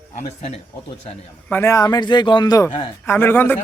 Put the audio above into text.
আমের স্যানে অত স্যানে আমার। মানে আমের যে গন্ধ, হ্যাঁ। আমের গন্ধ।